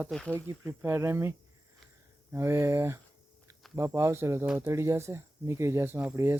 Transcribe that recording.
તો થઈ ગઈ ફ્રી ફાયર રમી. હવે બાપા આવશે એટલે તો તડી જશે, નીકળી જશું આપણી.